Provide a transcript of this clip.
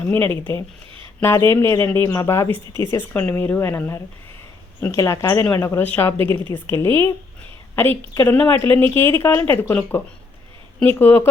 మమ్మీని అడిగితే, నాదేం లేదండి, మా బాబు ఇస్తే తీసేసుకోండి మీరు అని అన్నారు. ఇంక ఇలా కాదని వాడిని ఒకరోజు షాప్ దగ్గరికి తీసుకెళ్ళి, అరే ఇక్కడ ఉన్న వాటిలో నీకు ఏది కావాలంటే అది కొనుక్కో, నీకు.